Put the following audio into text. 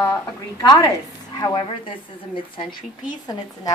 a Greek goddess. However, this is a mid-century piece and it's an